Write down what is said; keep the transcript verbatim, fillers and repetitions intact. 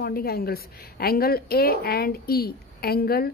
Angles, angle A and E, angle.